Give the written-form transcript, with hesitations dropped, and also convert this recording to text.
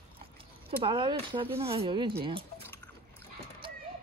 这八爪鱼吃的比那个鱿鱼筋。